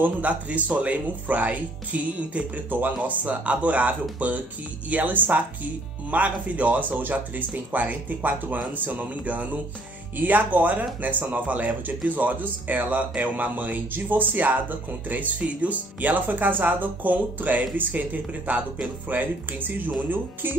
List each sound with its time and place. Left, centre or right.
0.0 s speech: right
6.9 s speech: right